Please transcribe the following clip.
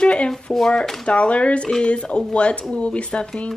$104 is what we will be stuffing.